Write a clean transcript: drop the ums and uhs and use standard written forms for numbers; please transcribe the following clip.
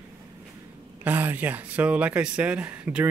Yeah, so like I said,